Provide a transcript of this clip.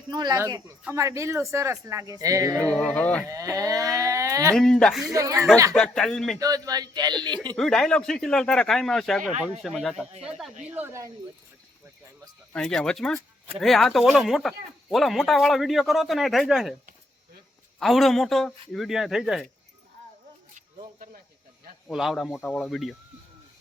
નો લાગે, અમારે બિલ્લું સરસ લાગે છે. નિંદા દોસ્ત tell me. તું ડાયલોગ શીખી લે, તારા કાયમ આવશે આગળ ભવિષ્યમાં જતા. અહીં ક્યાં વચમાં? એ આ તો ઓલો મોટા વાળા વિડીયો કરો તો ને એ થઈ જાય. આવડો મોટો એ વિડીયો થઈ જાય. ઓલો આવડા મોટા વાળો વિડીયો.